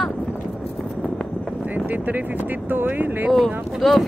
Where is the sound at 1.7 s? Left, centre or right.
Right.